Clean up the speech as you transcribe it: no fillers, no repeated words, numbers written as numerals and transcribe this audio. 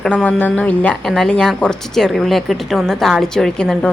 ചേർക്കണമെന്നൊന്നുമില്ല. എന്നാലും ഞാൻ കുറച്ച് ചെറിയുള്ളിയൊക്കെ ഇട്ടിട്ട് ഒന്ന് താളിച്ചൊഴിക്കുന്നുണ്ട്.